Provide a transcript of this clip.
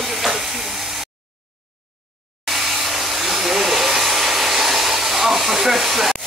Oh, for Christ's sake.